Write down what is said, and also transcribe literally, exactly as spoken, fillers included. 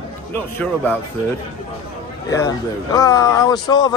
Not sure about third. Yeah. Well, I was sort of.